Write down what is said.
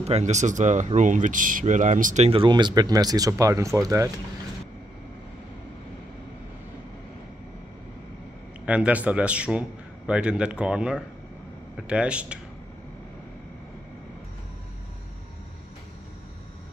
And this is the room where I'm staying. The room is a bit messy, so pardon for that. And that's the restroom right in that corner, attached.